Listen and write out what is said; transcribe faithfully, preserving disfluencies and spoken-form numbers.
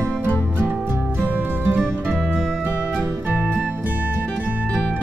(no speech)